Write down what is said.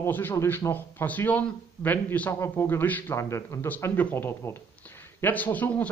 Aber sicherlich noch passieren, wenn die Sache vor Gericht landet und das angefordert wird. Jetzt versuchen sie.